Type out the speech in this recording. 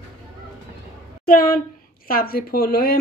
دوستان، سبزی پلو.